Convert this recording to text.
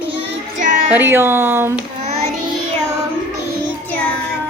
Hariom. Hariom teacher.